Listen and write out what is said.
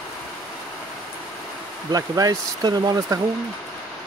Blackebergs tunnelbanestation.